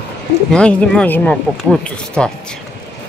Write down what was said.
Znaš gdje možemo po putu stati?